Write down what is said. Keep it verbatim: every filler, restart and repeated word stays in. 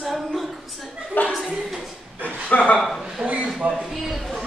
Who you, Buffy? Beautiful.